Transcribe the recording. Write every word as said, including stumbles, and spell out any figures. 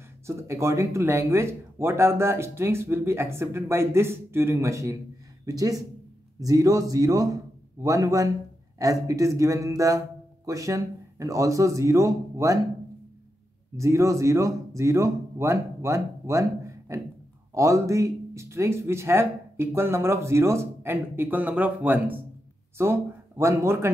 So according to language, what are the strings will be accepted by this Turing machine, which is zero zero one one as it is given in the question, and also zero one zero zero zero one one one, and all the strings which have equal number of zeros and equal number of ones. So one more